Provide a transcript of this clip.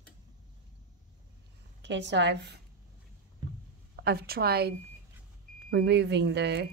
Okay, so I've tried removing the